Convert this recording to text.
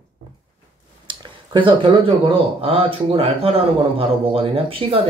그래서 결론적으로 중근 알파라는 거는 바로 뭐가 되냐? P가.